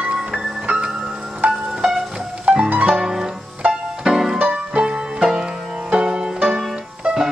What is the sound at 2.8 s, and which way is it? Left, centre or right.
Music, centre.